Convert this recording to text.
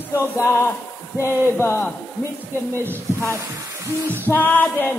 Sogar selber mitgemischt hat. Sie schaden.